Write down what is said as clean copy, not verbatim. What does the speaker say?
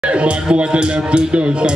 Bad boy tell them to don't stop.